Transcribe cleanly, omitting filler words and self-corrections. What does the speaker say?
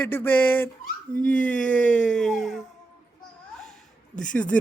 Teddy bear. This is the.